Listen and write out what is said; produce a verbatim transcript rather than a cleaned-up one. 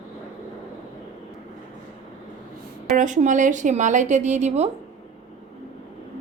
রসমালাইয়ের সেই মালাইটা দিয়ে দিব।